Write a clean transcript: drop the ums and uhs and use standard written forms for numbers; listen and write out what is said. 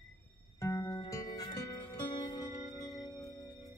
(no speech)